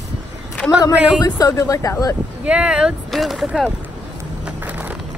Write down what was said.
Oh my god, my nails look so good like that. Look. Yeah, it looks good with the cup.